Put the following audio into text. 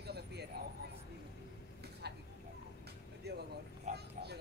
ก็ไปเปลี่ยนเอานี่มาตีขาดอีก เดียวกันหมด ครับครับ